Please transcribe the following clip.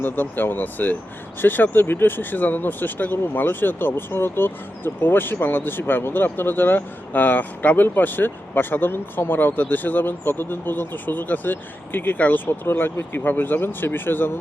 দাম কেমন আছে। সে সাথে ভিডিও শেষে জানানোর চেষ্টা করব মালয়েশিয়াতে অবস্থানরত যে প্রবাসী বাংলাদেশি ভাই বোনরা, আপনারা যারা ট্রাভেল পাশে বা সাধারণ ক্ষমার আওতায় দেশে যাবেন, কতদিন পর্যন্ত সুযোগ আছে, কী কী কাগজপত্র লাগবে, কিভাবে যাবেন সে বিষয়ে জানানোর।